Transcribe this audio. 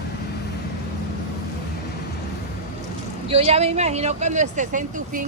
Yo ya me imagino cuando estés en tu fin.